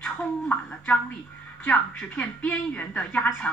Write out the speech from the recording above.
充满了张力，这样纸片边缘的压强。